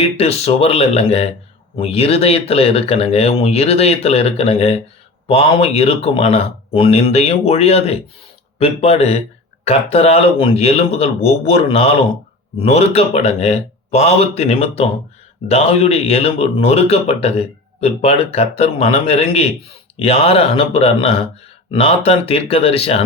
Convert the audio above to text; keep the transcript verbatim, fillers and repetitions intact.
வீட்டு சுவரில் இல்லைங்க, உன் இருதயத்தில் இருக்கணுங்க, உன் இருதயத்தில் இருக்கணுங்க. பாவம் இருக்குமானா உன் நிந்தையும் ஒழியாது. பிற்பாடு கர்த்தரால உன் எலும்புகள் ஒவ்வொரு நாளும் நொறுக்கப்படுங்க. பாவத்து நிமித்தம் தாவீதுடைய எலும்பு நொறுக்கப்பட்டது. பிற்பாடு கர்த்தர் மனமிறங்கி யாரை அனுப்புறார்னா நாத்தான் தீர்க்கதரிசி.